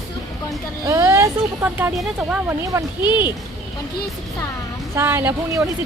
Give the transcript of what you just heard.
ซื้ออุปกรณ์การเรียน เออซื้ออุปกรณ์การเรียนเนื่องจากว่าวันนี้วันที่ วันที่ 13 ใช่แล้วพรุ่งนี้วันที่